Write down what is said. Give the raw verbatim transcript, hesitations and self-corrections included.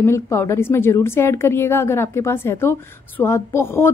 Milk powder इसमें ज़रूर से ऐड करिएगा अगर आपके पास है तो, स्वाद बहुत।